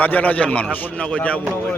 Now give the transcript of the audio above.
হাজার হাজার মানুষ। ঠাকুরনগর যাবো।